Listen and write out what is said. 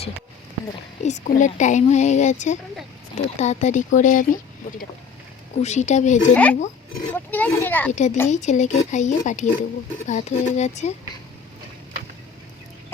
স্কুলের টাইম হয়ে গেছে, তো তাড়াতাড়ি করে আমি কুশিটা ভেজে নেব। এটা দিয়েই ছেলেকে খাইয়ে পাঠিয়ে দেবো। ভাত হয়ে গেছে।